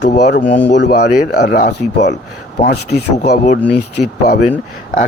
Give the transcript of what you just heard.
October মঙ্গলবারের রাশিফল। 5টি সুখবর নিশ্চিত পাবেন।